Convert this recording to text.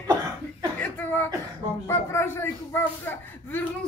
Этого попрошайку бомжа. Вернулся.